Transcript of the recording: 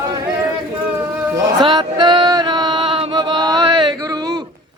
Satnam Waheguru.